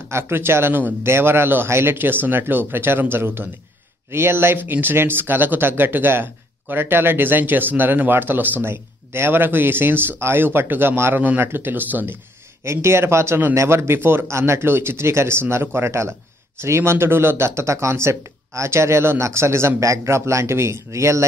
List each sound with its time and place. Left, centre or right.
0.1 s speech: right
12.6 s speech: right
19.8 s a man's voice: right